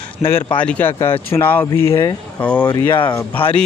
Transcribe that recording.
नगर पालिका का चुनाव भी है और यह भारी।